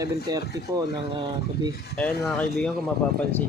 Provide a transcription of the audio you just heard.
7:30 po ng gabi. Ayan mga kaibigan, kung mapapansin